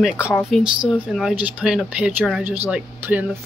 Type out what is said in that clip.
Make coffee and stuff, and I just put it in a pitcher and I just like put it in the